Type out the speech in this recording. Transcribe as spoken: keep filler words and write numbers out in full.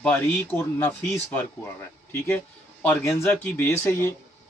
बारीक और नफीस वर्क हुआ हुआ है, ठीक है। ऑर्गेन्जा की बेस है ये।